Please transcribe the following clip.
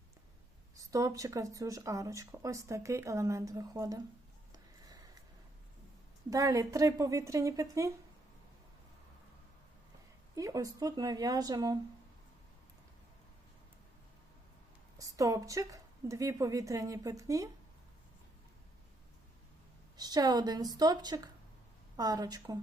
стовпчика в цю ж арочку. Ось такий елемент виходить. Далі 3 повітряні петлі. І ось тут ми в'яжемо стовпчик, 2 повітряні петлі, ще один стовпчик, арочку.